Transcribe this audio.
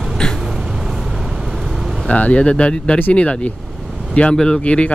Nah, dia dari sini tadi. Dia ambil kiri.